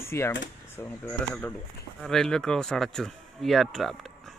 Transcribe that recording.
ആണ്. സോ നമുക്ക് വേറെ സ്ഥലത്തോട്ട് പോകാം. റെയിൽവേ ക്രോസ് അടച്ചു. We are trapped.